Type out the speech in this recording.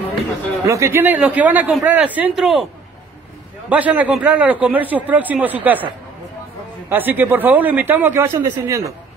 Los que van a comprar al centro, vayan a comprar a los comercios próximos a su casa. Así que por favor los invitamos a que vayan descendiendo.